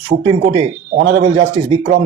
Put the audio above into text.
Supreme কোর্টে honourable justice Vikram.